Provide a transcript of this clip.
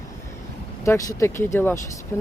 Так що такі діла, що спина.